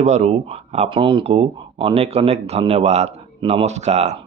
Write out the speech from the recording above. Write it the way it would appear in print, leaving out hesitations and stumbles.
ଥିବାରୁ ଆପଣଙ୍କୁ ଅନେକ ଅନେକ ଧନ୍ୟବାଦ। ନମସ୍କାର।